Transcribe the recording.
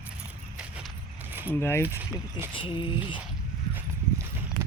ગાયો કેટલી બધી છે.